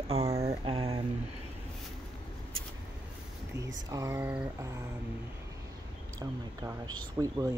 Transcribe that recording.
These are, oh my gosh, Sweet William.